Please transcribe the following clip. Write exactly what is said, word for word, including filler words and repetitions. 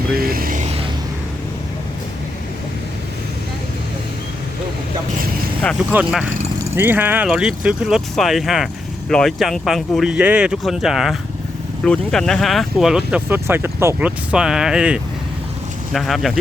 รื่น อ่ะทุกคนมา นี่ฮะ เรารีบซื้อขึ้นรถไฟฮะหลอยจังปังปุริเย่ทุกคนจ๋า ลุ้นกันนะฮะ กลัวรถจะรถไฟจะตกรถไฟ นะครับ อย่างที่